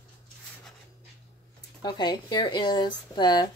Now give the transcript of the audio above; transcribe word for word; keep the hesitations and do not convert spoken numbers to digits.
Okay, here is the